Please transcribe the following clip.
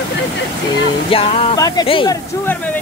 Sí, ya. Pa' que Sugar me.